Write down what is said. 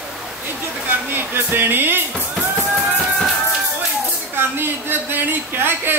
عزت کرنی، عزت دینی، اوہ عزت کرنی، عزت دینی کہہ کے۔